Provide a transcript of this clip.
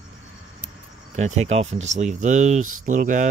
Gonna take off and just leave those little guys.